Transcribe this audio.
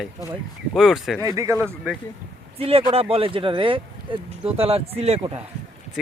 ভাই কই উঠছেন? এইদিকে দেখি। চিলেকোঠা বলে যেটা রে, দোতলার চিলেকোঠা।